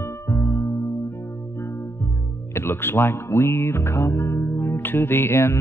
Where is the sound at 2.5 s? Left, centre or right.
Left.